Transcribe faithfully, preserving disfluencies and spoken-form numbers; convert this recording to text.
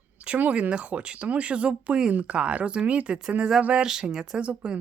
Чому він не хоче? Тому що зупинка, розумієте, це не завершення, це зупинка.